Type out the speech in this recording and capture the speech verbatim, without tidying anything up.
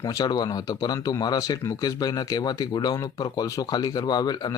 પહોંચાડવાનો હતો, પરંતુ મારા શેઠ મુકેશભાઈના કહેવાથી ગોડાઉન ઉપર કોલસો ખાલી કરવા આવેલ અને.